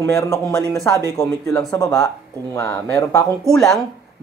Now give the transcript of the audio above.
Kung meron akong maling nasabi, comment nyo lang sa baba. Kung meron pa akong kulang,